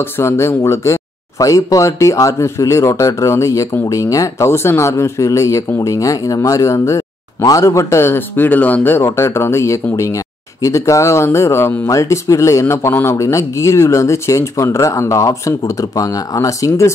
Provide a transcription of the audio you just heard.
Box வந்து உங்களுக்கு 540 RPM ஸ்பீட்லேயே rotator வந்து இயக்க முடியுங்க. 1000 RPM ஸ்பீடில் இயக்க முடியுங்க. இந்த மாதிரி வந்து மாறுபட்ட ஸ்பீடில் வந்து ரொட்டேட்டர் வந்து இயக்க முடியுங்க. இதுக்காக வந்து மல்டி ஸ்பீடில் என்ன பண்ணணும் அப்படின்னா கீர் வியூவில் வந்து சேஞ்ச் பண்ணுற அந்த ஆப்ஷன் கொடுத்துருப்பாங்க. ஆனால் சிங்கிள்